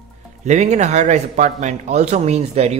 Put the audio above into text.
Living in a high-rise apartment also means that you